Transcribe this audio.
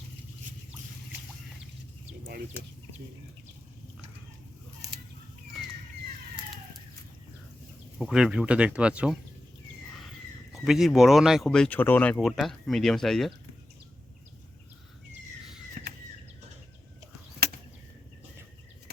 পুকুরের ভিউটা দেখতে পাচ্ছ, খুব বেশি বড়ও নয়, খুব বেশি ছোটও নয়, পুকুরটা মিডিয়াম সাইজের।